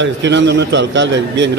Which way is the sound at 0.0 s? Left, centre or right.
Right.